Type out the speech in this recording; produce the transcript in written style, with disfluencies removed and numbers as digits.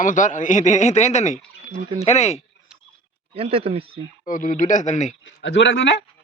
চামচ ধর, এতে নেই, এ নেই। এনতে তো নিচ্ছি। ও দুইটা আছে, তাহলে নেই। আর জোর রাখবি না।